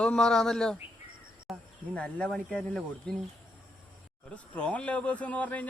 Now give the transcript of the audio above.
മാറാന്നല്ലോ. നീ നല്ല പണിക്കാരനല്ലേ കൊടുത്തിനി. ഒരു സ്ട്രോങ് ലേബേഴ്സ് എന്ന് പറഞ്ഞു കഴിഞ്ഞാൽ.